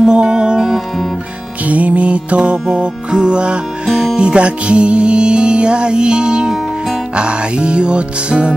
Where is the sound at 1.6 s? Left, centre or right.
Right.